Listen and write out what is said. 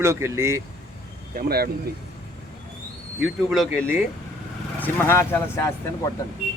యూట్యూబ్లోకి వెళ్ళి కెమెరా ఉంది. యూట్యూబ్లోకి వెళ్ళి సింహాచల శాస్త్రి అని కొట్టండి.